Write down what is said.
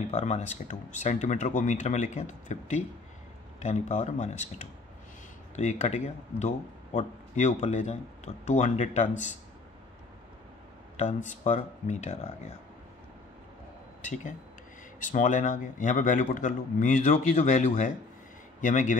Power minus के 2, centimetre को metre में लिखें तो 50 10 पावर माइनस के 2, तो ये कट गया 2 और ये ऊपर ले जाएं तो 200 टन्स पर मीटर आ गया। ठीक है, स्मॉल एन आ गया। यहाँ पे वैल्यू पुट कर लो, म्यू जीरो की जो वैल्यू है ये हमें गिवन।